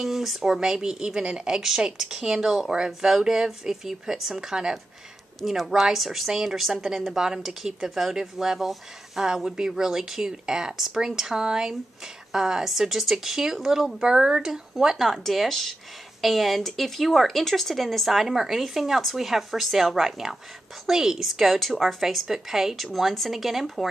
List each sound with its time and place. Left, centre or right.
0.0 s speech: centre
0.6 s a woman's voice: centre
2.7 s a woman's voice: right
15.0 s a woman's voice: centre
21.3 s a woman's voice: centre